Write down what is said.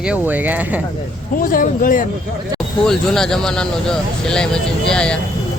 કેવું હોય કે? શું છે ગળિયાનું? ફૂલ જૂના જમાનાનું જો સિલાઈ મશીન છે આયા.